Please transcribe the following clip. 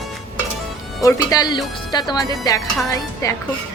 অর্পিতার লুকসটা তোমাদের দেখাই, দেখো।